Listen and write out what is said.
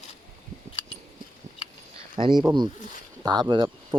อันนี้ผมตาบเลยครับผม